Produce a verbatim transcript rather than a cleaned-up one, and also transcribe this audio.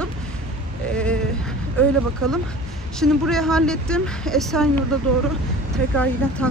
Ee, öyle bakalım. Şimdi burayı hallettim. Esenyurt'a doğru tekrar yine.